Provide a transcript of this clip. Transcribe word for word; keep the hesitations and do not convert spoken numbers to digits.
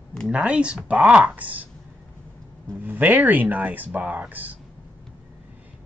Nice box. Very nice box.